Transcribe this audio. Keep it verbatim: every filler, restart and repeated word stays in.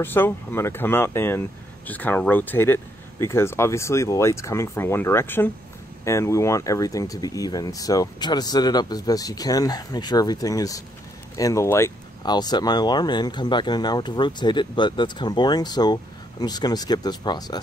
Or so, I'm gonna come out and just kinda rotate it because obviously the light's coming from one direction and we want everything to be even. So try to set it up as best you can, make sure everything is in the light. I'll set my alarm and come back in an hour to rotate it, but that's kinda boring, so I'm just gonna skip this process.